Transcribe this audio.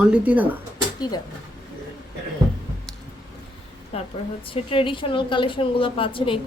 Only 3 আনা। 3 আনা। তারপর হচ্ছে ট্রেডিশনাল কালেকশনগুলো পাচ্ছেন এই।